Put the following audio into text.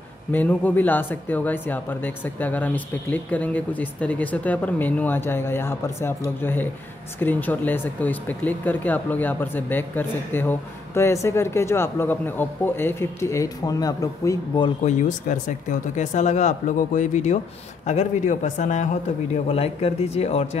मेनू को भी ला सकते हो गाइस। यहाँ पर देख सकते हैं अगर हम इस पर क्लिक करेंगे कुछ इस तरीके से तो यहाँ पर मेनू आ जाएगा। यहाँ पर से आप लोग जो है स्क्रीनशॉट ले सकते हो, इस पर क्लिक करके आप लोग यहाँ पर से बैक कर सकते हो। तो ऐसे करके जो आप लोग अपने Oppo A58 phone में आप लोग क्विक बॉल को यूज़ कर सकते हो। तो कैसा लगा आप लोगों को ये वीडियो? अगर वीडियो पसंद आया हो तो वीडियो को लाइक कर दीजिए और।